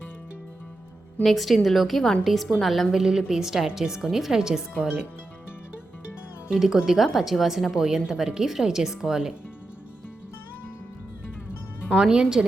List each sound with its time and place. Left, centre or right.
1.2 s a woman's voice: centre
2.9 s speech: centre
6.5 s speech: centre
11.9 s speech: centre